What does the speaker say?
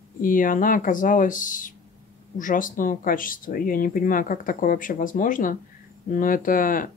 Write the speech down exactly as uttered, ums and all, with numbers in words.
И она оказалась ужасного качества. Я не понимаю, как такое вообще возможно, но это.